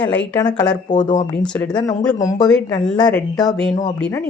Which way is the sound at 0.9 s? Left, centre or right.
Left.